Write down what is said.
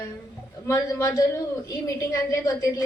ಮೊದಲು ಈ ಮೀಟಿಂಗ್ ಅಂದರೆ ಗೊತ್ತಿರಲಿಲ್ಲ.